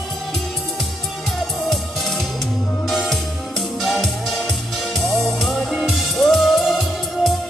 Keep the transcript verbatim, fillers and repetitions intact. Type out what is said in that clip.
기분이라고 눈물을 흘리지 마라. 어머니.